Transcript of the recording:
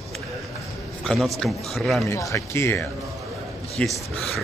В канадском храме хоккея есть